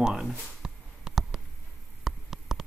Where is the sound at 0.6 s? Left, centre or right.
Centre.